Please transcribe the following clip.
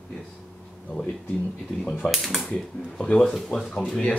Yes. About 18, 18.5. Okay. Okay, what's the complaint?